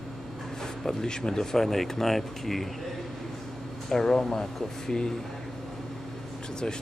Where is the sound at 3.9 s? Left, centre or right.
Centre.